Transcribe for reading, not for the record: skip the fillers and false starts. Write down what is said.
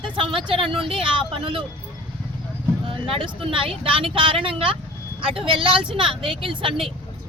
సంవత్సరం నుండి ఆ పనులు నడుస్తున్నాయి. దాని కారణంగా అటు వెళ్లాల్సిన వెహికల్స్ అన్నీ